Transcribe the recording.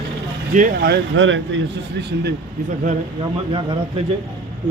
जे आहे घर आहे ते यशस्वी शिंदे हिचं घर आहे. या घरातले जे